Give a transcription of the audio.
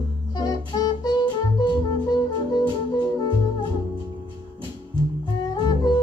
(no speech)